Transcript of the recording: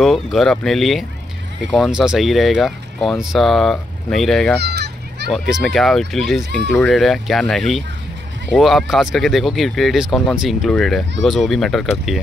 तो घर अपने लिए कि कौन सा सही रहेगा, कौन सा नहीं रहेगा, किसमें क्या यूटिलिटीज़ इंक्लूडेड है क्या नहीं, वो आप खास करके देखो कि यूटिलिटीज़ कौन कौन सी इंक्लूडेड है, because वो भी मैटर करती है।